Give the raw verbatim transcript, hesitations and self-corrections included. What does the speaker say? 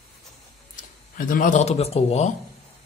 عندما أضغط بقوة.